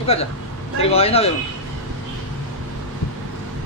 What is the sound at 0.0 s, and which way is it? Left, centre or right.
A man's voice, centre.